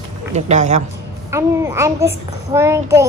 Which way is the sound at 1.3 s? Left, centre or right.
Centre.